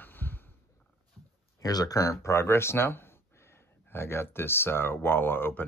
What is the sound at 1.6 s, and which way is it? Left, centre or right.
Speech, left.